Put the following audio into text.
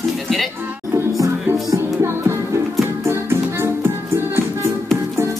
You guys get it?